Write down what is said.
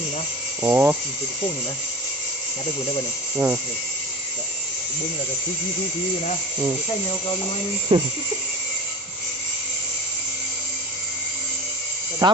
นี่นะ อ๋อ เป็นโค้งนี่นะ งัดไปพุ่นได้บ่เนี่ย เออ เออ เบิ่งแล้วก็สูสีสูสีอยู่นะ ใช่แนวเก่าอยู่หน่อยนึง